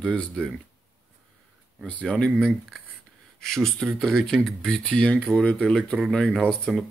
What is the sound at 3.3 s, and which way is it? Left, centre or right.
Speech, centre.